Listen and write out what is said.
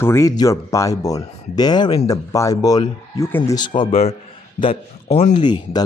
To read your Bible. There in the Bible, you can discover that only the